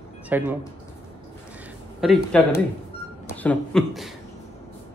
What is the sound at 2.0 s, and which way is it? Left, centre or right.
A woman's voice, centre.